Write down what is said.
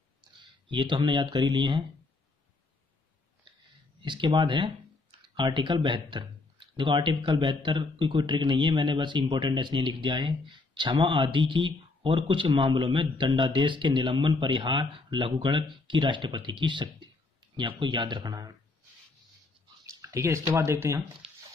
ये तो हमने याद कर ही लिए हैं। इसके बाद है आर्टिकल 72। देखो आर्टिकल 72 की कोई ट्रिक नहीं है, मैंने बस इंपॉर्टेंट इसलिए लिख दिया है। क्षमा आदि की और कुछ मामलों में दंडादेश के निलंबन, परिहार, लघुगणक की राष्ट्रपति की शक्ति, ये आपको याद रखना है। ठीक है, इसके बाद देखते हैं हम।